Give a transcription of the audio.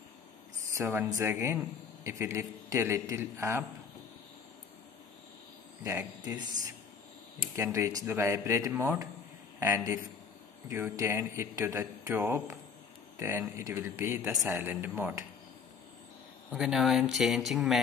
So once again, if you lift a little up like this, you can reach the vibrate mode, and if you turn it to the top, then it will be the silent mode. Okay, now I am changing my